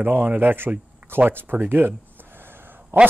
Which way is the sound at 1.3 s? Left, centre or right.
Right.